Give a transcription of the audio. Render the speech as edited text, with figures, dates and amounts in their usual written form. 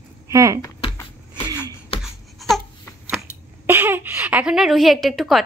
হ্যাঁ, এখন না রুহি একটু একটু কথা।